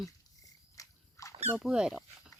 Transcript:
บ่เปื่อยดอก